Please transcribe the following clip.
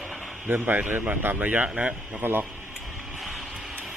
เลื่อนไปเลื่อนมาตามระยะนะ แล้วก็ล็อก